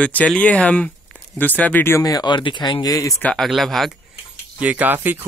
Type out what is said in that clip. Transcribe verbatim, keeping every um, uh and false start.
तो चलिए हम दूसरा वीडियो में और दिखाएंगे इसका अगला भाग। ये काफ़ी।